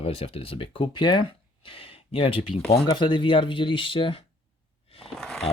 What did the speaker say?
Wersja wtedy sobie kupię. Nie wiem, czy ping-ponga wtedy VR widzieliście. A